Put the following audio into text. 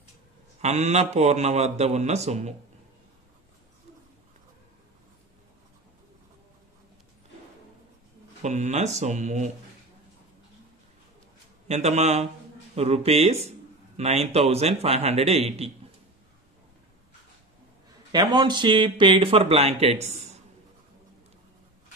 Annapurna వద్ద ఉన్న సొమ్ము. ఉన్న సొమ్ము ఎంతమ్మా? Rupees 9,580. Amount she paid for blankets.